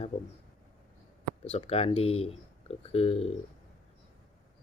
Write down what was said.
ครับผม ประสบการณ์ดีก็คือ